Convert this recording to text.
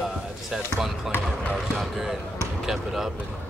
I just had fun playing it when I was younger and kept it up. And